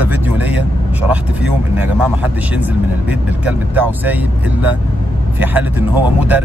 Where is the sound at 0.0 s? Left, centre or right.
Centre.